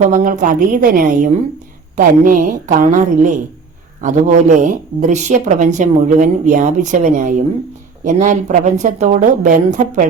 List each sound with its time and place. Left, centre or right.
0.0 s a woman's voice: right